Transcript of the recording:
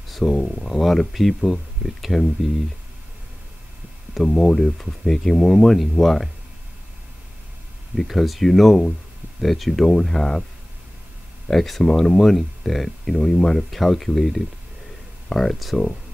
So a lot of people, it can be the motive of making more money. Why? Because you know that you don't have X amount of money that you might have calculated. All right, so